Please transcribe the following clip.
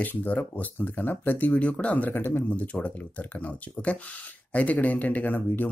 ద్వారా వస్తుంది కన్నా ప్రతి వీడియో కూడా అందరికంటే మీరు ముందు చూడగలుగుతారు కన్నా వచ్చి. ఓకే, అయితే ఇక్కడ ఏంటంటే కన్నా వీడియో.